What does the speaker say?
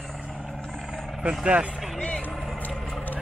Fantastic.